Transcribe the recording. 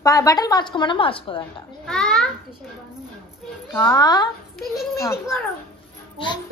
బట్టలు మార్చుకోమన్నా మార్చుకోదంట.